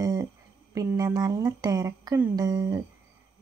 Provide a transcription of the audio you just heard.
പിന്നെ നല്ല തിരക്കുണ്ട്.